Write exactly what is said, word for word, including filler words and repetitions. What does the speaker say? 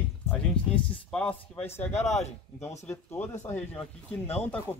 A gente tem esse espaço que vai ser a garagem. Então você vê toda essa região aqui que não está coberta.